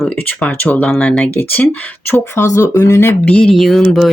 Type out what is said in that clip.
Üç parça olanlarına geçin. Çok fazla önüne bir yığın böyle.